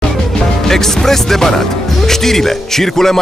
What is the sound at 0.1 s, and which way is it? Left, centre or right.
Speech, centre.